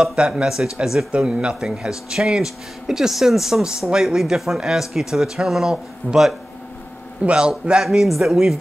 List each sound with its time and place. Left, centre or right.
0.0 s a man's voice: centre
7.2 s a man's voice: centre
7.8 s a man's voice: centre